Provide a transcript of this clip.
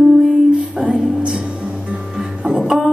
We fight. I will.